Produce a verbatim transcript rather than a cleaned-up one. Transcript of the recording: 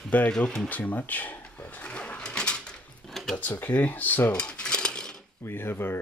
bag open too much, but that's okay. So we have our